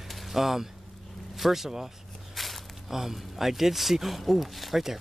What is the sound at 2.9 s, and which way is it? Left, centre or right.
Speech, centre.